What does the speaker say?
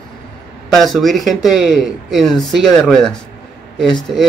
Para subir gente en silla de ruedas.